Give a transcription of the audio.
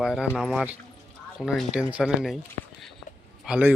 পায়রা নামার কোনো ইন্টেনশানে নেই, ভালোই।